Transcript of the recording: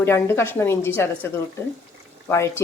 2 കഷ്ണം ഇഞ്ചി ചതച്ചത് ഇട്ട് വഴറ്റി.